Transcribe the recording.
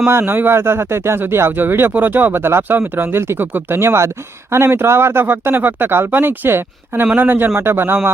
નવી વાર્તા સાથે, ત્યાં સુધી આવજો. વિડીયો પૂરો જોવા બદલ આપ સૌ મિત્રોને દિલથી ખૂબ ખૂબ ધન્યવાદ. અને મિત્રો, આ વાર્તા ફક્ત ને ફક્ત કાલ્પનિક છે અને મનોરંજન માટે બનાવવામાં.